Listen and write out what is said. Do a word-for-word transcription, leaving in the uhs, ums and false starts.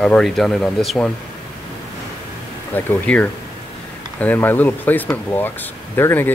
I've already done it on this one that go here. And then my little placement blocks, they're gonna get